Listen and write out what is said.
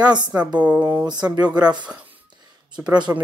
Jasna, bo sam biograf, przepraszam,